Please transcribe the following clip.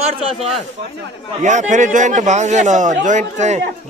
यहाँ फेरि joint भाँच्दैन, joint चाहिँ।